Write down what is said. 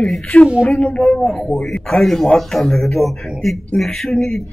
一応俺の場合はこう、帰りもあったんだけど、メキシコに行っ